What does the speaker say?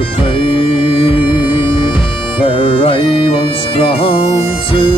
Plain where I once clung to.